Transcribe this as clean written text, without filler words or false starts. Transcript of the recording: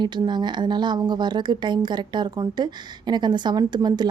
இருந்தாங்க. அதனால் அவங்க வர்றதுக்கு டைம் கரெக்டாக இருக்கும்ன்ட்டு எனக்கு அந்த 7th month.